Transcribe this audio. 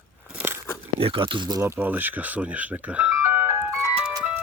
Яка тут була паличка соняшника.